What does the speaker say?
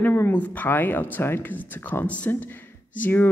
I'm going to remove pi outside because it's a constant. 0